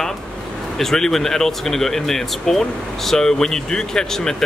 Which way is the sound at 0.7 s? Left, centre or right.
Centre.